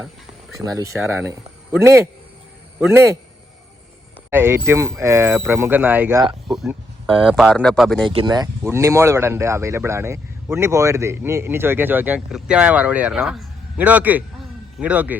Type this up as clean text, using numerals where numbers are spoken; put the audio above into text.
പക്ഷെ നല്ല ഉഷാറാണ്. ഉണ്ണി ഉണ്ണി ഏറ്റവും പ്രമുഖ നായിക പാറിന്റെ ഒപ്പം അഭിനയിക്കുന്ന ഉണ്ണിമോൾ ഇവിടെ ഉണ്ട്, അവൈലബിൾ ആണ്. ഉണ്ണി പോകരുത്, ഇനി ചോദിക്കാൻ കൃത്യമായ മറുപടി തരണോ. ഇങ്ങോട്ട് നോക്ക്, ഇങ്ങോട്ട് നോക്ക്.